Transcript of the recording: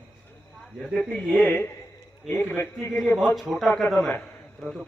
यद्यपि ये एक व्यक्ति के लिए बहुत छोटा कदम है, परंतु।